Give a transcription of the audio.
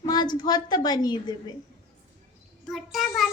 মাছ ভর্তা বানিয়ে দেবে। ভর্তা।